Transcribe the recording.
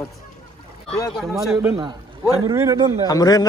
Soomaaliya oo dhan ah. Xamarweyne dhan. Xamarweyne.